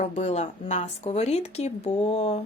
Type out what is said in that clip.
Робила на сковорідки, бо